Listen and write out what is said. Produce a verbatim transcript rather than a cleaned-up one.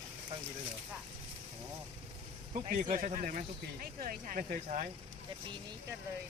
ตั้งดีเลยเหรอ ค่ะ อ๋อทุกปีเคยใช้ทำแดงไหมทุกปี ไม่เคยใช้ ไม่เคยใช้ แต่ปีนี้ก็เลย